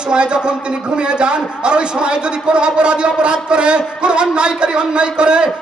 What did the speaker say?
সময় যখন তিনি ঘুমিয়ে যান, আর ওই সময় যদি কোনো অপরাধী অপরাধ করে, কোনো অন্যায়কারী অন্যায় করে,